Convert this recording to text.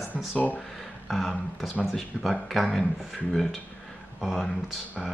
So, dass man sich übergangen fühlt. Und